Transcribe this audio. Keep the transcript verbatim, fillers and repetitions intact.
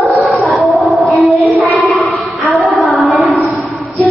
Supple and live out of garments.